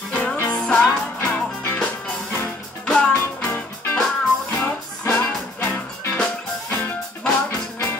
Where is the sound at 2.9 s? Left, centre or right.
Centre.